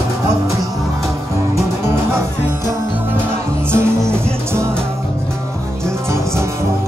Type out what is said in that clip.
Afrique, maman Africa, souviens-toi de tes enfants.